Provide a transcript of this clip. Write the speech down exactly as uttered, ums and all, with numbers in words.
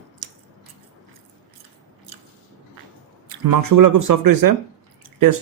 মাংসগুলো খুব সফট হয়েছে। টেস্ট।